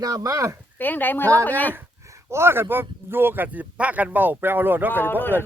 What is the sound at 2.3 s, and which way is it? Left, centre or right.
Speech, right.